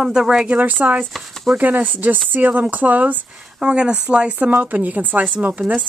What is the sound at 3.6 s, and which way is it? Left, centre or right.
Speech, centre.